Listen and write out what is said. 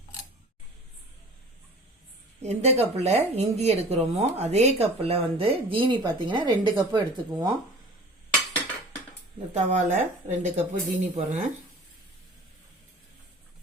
எந்த கப்பில் இஞ்சி எடுக்கிறோமோ அதே கப்பில் வந்து ஜீனி பார்த்தீங்கன்னா 2 கப்பு எடுத்துக்குவோம். இந்த தவாவில் 2 கப்பு ஜீனி போடுறேன்.